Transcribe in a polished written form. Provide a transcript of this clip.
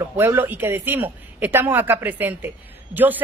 Pueblo y que decimos, estamos acá presentes. Yo sé.